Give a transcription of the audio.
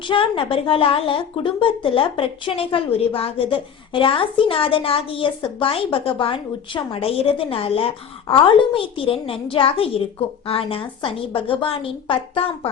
மூன்றாம் நபர்களால குடும்பத்துல பிரச்சனைகள் உருவாகுது. ராசிநாதனாகிய செவ்வாய் பகவான் உச்சம் அடைகிறதுனால ஆளுமை திறன் நன்றாக இருக்கும். ஆனா சனி பகவானின் 10ஆம்